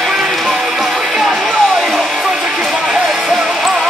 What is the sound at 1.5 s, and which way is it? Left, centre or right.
Music, centre.